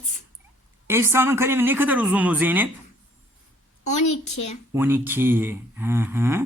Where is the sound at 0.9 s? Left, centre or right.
Centre.